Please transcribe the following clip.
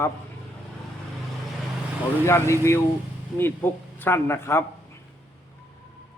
ครับ ขออนุญาตรีวิวมีดพกสั้นนะครับ